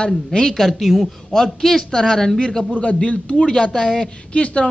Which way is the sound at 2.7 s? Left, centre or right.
Left.